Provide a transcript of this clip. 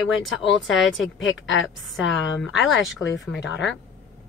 I went to Ulta to pick up some eyelash glue for my daughter.